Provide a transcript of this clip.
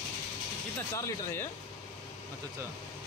कितना 4 लीटर है ये? अच्छा अच्छा।